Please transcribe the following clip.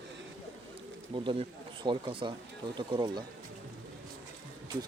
Burada bir sol kasa Toyota Corolla.